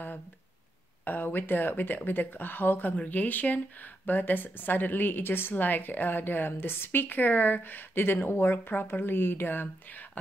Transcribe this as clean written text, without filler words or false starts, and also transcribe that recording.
with the whole congregation, but suddenly it just like the speaker didn't work properly, the